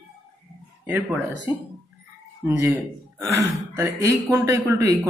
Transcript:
এরপরে আসি যে তাহলে এই কোণটা ইকুয়াল টু এই।